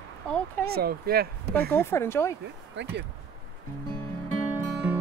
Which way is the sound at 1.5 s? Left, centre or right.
Centre.